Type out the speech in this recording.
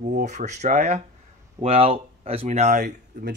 War for Australia? Well, as we know, the